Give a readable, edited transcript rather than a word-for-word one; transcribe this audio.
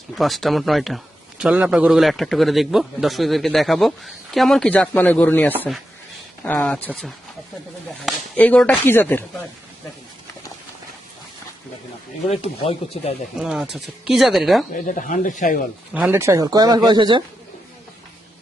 পাঁচটা, মোট নয়টা। চলেন আপনার গরুগুলো একটা একটা করে দেখবো, দর্শকদেরকে দেখাবো কেমন কি জাত মানে গরু নিয়ে আসছেন। আচ্ছা আচ্ছা, এই গরুটা কি জাতের? দেখেন আপনি, এগুলো একটু ভয় করছে তাই দেখেন। আচ্ছা আচ্ছা, কি জাতের এটা? এটা একটা 100 সাইওয়াল। 100 সাইওয়াল। কয় মাস বয়স হয়েছে?